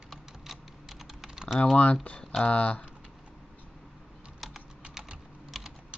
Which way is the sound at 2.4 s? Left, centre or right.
Left.